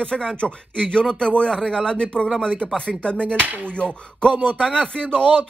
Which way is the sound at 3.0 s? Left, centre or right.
Left.